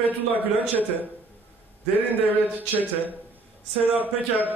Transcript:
Fethullah Gülen çete, Derin Devlet çete, Sedat Peker.